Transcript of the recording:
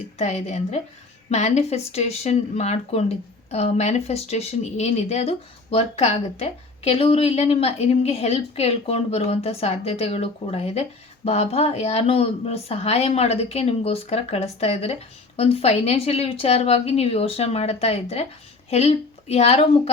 ಸಿಗ್ತಾ ಇದೆ ಅಂದರೆ ಮ್ಯಾನಿಫೆಸ್ಟೇಷನ್ ಏನಿದೆ ಅದು ವರ್ಕ್ ಆಗುತ್ತೆ. ಕೆಲವರು ಇಲ್ಲ ನಿಮಗೆ ಹೆಲ್ಪ್ ಕೇಳ್ಕೊಂಡು ಬರುವಂಥ ಸಾಧ್ಯತೆಗಳು ಕೂಡ ಇದೆ. ಬಾಬಾ ಯಾರನ್ನೋ ಸಹಾಯ ಮಾಡೋದಕ್ಕೆ ನಿಮಗೋಸ್ಕರ ಕಳಿಸ್ತಾ ಇದ್ದಾರೆ. ಒಂದು ಫೈನಾನ್ಷಿಯಲಿ ವಿಚಾರವಾಗಿ ನೀವು ಯೋಚನೆ ಮಾಡ್ತಾ ಇದ್ದರೆ ಹೆಲ್ಪ್ ಯಾರೋ ಮುಖ.